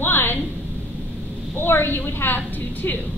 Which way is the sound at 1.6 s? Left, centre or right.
Left.